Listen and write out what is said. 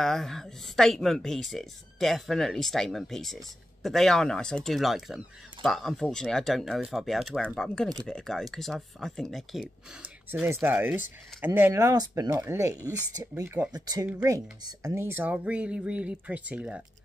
Statement pieces. Definitely statement pieces. But they are nice. I do like them. But unfortunately, I don't know if I'll be able to wear them. But I'm going to give it a go because I think they're cute. So there's those. And then last but not least, we got the two rings. And these are really, really pretty. Look.